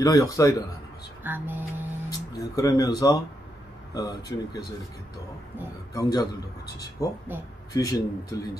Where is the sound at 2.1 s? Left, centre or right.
Centre.